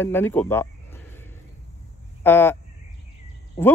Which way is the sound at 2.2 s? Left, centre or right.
Centre.